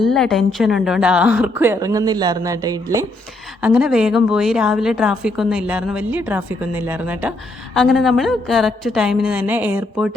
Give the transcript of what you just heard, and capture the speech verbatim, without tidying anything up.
Tension ഉണ്ടുകൊണ്ട് ആർക്കും ഇറങ്ങുന്നില്ലായിരുന്നു കേട്ടോ ഇഡ്ഡലി. അങ്ങനെ വേഗം പോയി. രാവിലെ ട്രാഫിക്കൊന്നും ഇല്ലായിരുന്നു, വലിയ ട്രാഫിക്കൊന്നും ഇല്ലായിരുന്നു കേട്ടോ. അങ്ങനെ നമ്മൾ കറക്റ്റ് ടൈമിന് തന്നെ എയർപോർട്ട്.